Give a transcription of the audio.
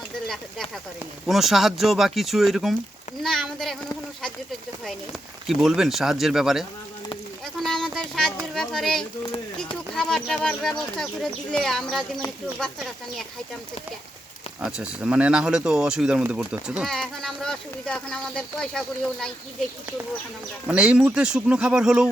আমাদের দেখা করেনি। কোনো সাহায্য বা কিছু এরকম? না, আমাদের এখনো কোনো সাহায্য টাহায্য হয়নি। কি বলবেন সাহায্যের ব্যাপারে? এখন আমাদের সাহায্যের ব্যাপারে কিছু খাবার টাবার ব্যবস্থা করে দিলে আমরা যেমন একটু বাচ্চা কাচ্চা নিয়ে খাইতাম সেটা। আচ্ছা আচ্ছা, মানে না হলে তো অসুবিধার মধ্যে পড়তে হচ্ছে তো। হ্যাঁ, এখন আমরা অসুবিধা, এখন আমাদের পয়সা করিও নাই, কি দিয়ে কি করবো এখন আমরা। মানে এই মুহূর্তে শুকনো খাবার হলেও।